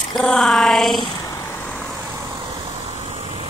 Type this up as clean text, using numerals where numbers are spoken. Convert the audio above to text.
Sky.